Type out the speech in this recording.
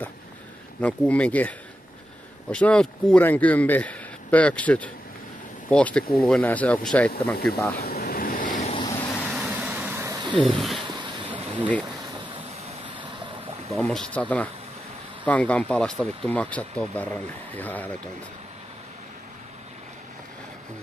Ne on kumminkin, olisi noin 60 pöksyt postikuluineen se joku 70. Niin. Tuommoisesta satana kankaan palasta vittu maksat ton verran, niin ihan älytöntä.